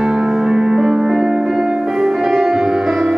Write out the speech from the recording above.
(no speech)